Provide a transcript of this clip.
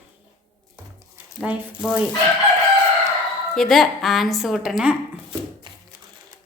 Life boy. ഇത് ആൻസൂട്ടന്.